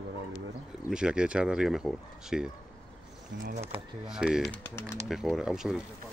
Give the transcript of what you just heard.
Si la quiere echar arriba mejor, sí. No la castellana. Sí, mejor. Vamos a ver.